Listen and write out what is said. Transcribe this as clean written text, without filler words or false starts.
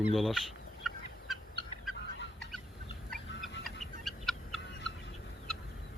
Durumdalar.